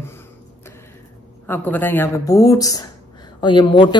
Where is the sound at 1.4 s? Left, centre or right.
Centre.